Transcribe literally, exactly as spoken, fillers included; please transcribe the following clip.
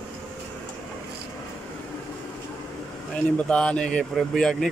Ay, ni bataan ni kay pre buyag ni.